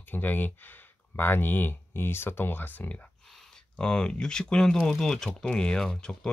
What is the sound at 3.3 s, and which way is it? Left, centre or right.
Speech, centre.